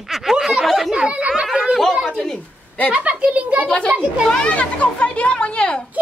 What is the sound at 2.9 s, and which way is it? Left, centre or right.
Speech, right.